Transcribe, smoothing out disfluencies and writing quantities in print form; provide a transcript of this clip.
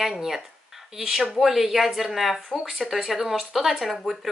Нет. Еще более ядерная фуксия, то есть я думала, что тот оттенок будет.